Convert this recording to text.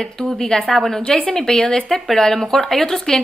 Tú digas, ah, bueno, ya hice mi pedido de este, pero a lo mejor hay otros clientes.